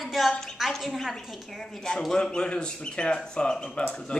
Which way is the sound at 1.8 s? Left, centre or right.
Centre.